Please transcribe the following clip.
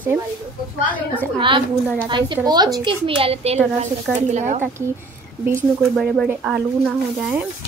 जैसे आटा गूंदा जाता है उस तरह से कर लिया है ताकि बीच में कोई बड़े बड़े आलू ना हो जाए।